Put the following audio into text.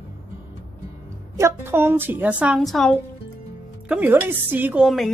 1湯匙嘅生抽。咁如果你試過味。